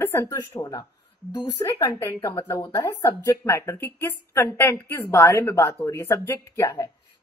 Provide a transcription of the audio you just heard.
संतुष्ट होना। दूसरे कंटेंट का मतलब होता है सब्जेक्ट मैटर, कि किस कंटेंट, किस बारे में बात हो रही है, सब्जेक्ट क्या है।